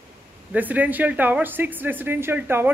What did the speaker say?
Residential tower, 6 residential tower.